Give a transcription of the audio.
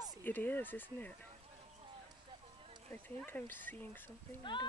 It is, isn't it? I think I'm seeing something. I don't.